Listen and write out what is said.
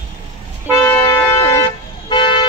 मिल जाएगा तो।